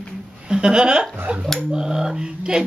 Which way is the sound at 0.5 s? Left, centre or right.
Centre.